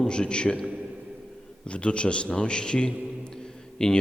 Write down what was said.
Żyć w doczesności i nie.